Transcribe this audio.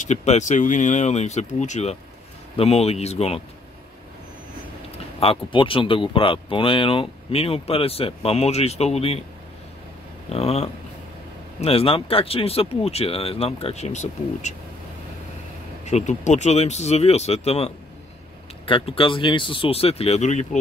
50 години няма да им се получи да могат да ги изгонят. Ако почнат да го правят, поне едно минимум 50, па може и 100 години. Ама не знам как ще им се получи, да не знам как ще им се получи. Защото почва да им се завива свет, ама както казах, едни са се усетили, а други.